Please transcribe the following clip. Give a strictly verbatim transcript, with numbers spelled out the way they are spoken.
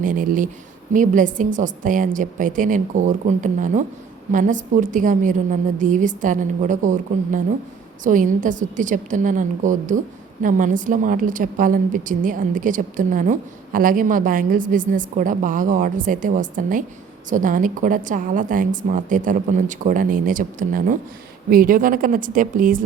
నేను వెళ్ళి మీ బ్లెస్సింగ్స్ వస్తాయని చెప్పి అయితే నేను కోరుకుంటున్నాను. మనస్ఫూర్తిగా మీరు నన్ను దీవిస్తారని కూడా కోరుకుంటున్నాను. సో ఇంత సుత్తి చెప్తున్నాను అనుకోవద్దు, నా మనసులో మాటలు చెప్పాలనిపించింది అందుకే చెప్తున్నాను. అలాగే మా బ్యాంగిల్స్ బిజినెస్ కూడా బాగా ఆర్డర్స్ అయితే వస్తున్నాయి. సో దానికి కూడా చాలా thanks మా అత్తయ్య తరపు నుంచి కూడా నేనే చెప్తున్నాను. వీడియో కనుక నచ్చితే ప్లీజ్.